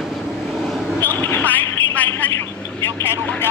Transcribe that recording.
Tanto faz quem vai estar junto. Eu quero olhar.